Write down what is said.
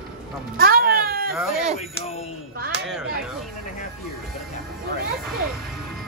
There we go. There we go. 19 and a half years, but it happened. All right.